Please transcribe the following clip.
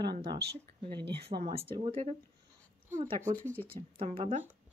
Карандашик, вернее, фломастер вот этот. Вот так вот, видите, там вода.